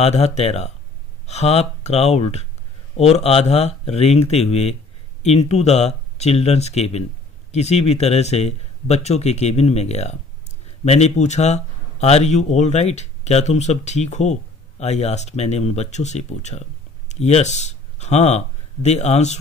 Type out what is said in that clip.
आधा तैरा, हाफ क्राउल्ड और आधा रेंगते हुए, into the children's cabin, किसी भी तरह से बच्चों के केबिन में गया। मैंने पूछा, are you all right, क्या तुम सब ठीक हो? I asked, मैंने उन बच्चों से पूछा। यस, हाँ, दे।